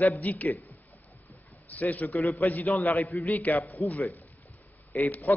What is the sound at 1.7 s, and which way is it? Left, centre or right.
A man's voice, left.